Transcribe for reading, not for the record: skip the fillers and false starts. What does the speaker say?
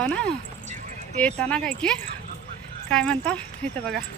ना येताना काय की काय म्हणता, इथं बघा.